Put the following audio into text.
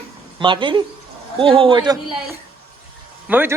માટલીની? ઓહો, હોય તો મમ્મી.